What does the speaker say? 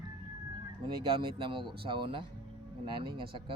Muni gamit na mo sa una nani nga sakab.